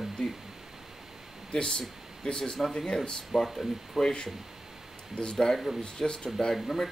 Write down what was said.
This is nothing else but an equation. This diagram is just a diagrammatic.